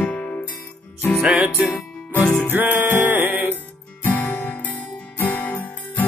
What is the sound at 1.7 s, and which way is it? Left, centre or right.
Music, left.